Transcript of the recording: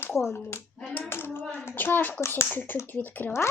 Кому. Чашку ще чуть-чуть відкриваю.